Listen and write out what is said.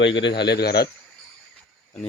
वगैरे झालेत घरात. आणि.